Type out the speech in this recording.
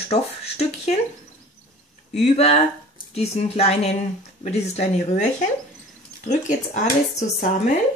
Stoffstückchen über dieses kleine Röhrchen. Drück jetzt alles zusammen.